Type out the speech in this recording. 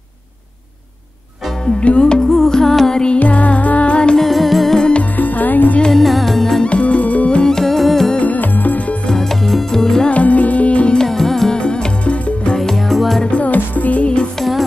Duku harianeun anjeunna ngantunkeun sakitu lamina taya wartos pisan.